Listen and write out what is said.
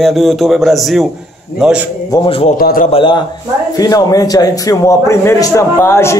Do YouTube Brasil, nós vamos voltar a trabalhar. Finalmente a gente filmou a primeira estampagem.